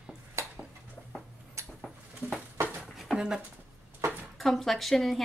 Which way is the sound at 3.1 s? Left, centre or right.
Centre.